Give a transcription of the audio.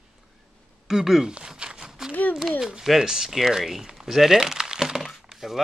Boo boo. Boo boo. That is scary. Is that it?